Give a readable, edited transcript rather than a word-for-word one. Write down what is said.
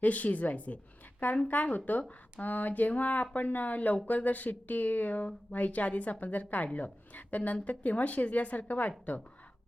हे शिजवायचे. कारण काय होतं, जेव्हा आपण लवकर जर शिट्टी व्हायच्या आधीच आपण जर काढलं तर नंतर तेव्हा शिजल्यासारखं वाटतं.